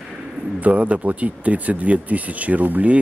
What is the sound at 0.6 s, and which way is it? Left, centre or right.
Speech, right.